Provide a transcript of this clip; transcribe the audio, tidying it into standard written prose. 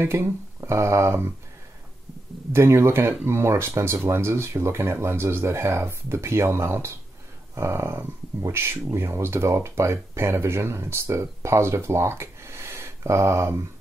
Making, then you're looking at more expensive lenses. You're looking at lenses that have the PL mount, which was developed by Panavision, and it's the positive lock.